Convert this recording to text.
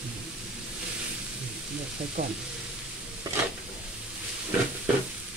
เลือกใส่ก้อน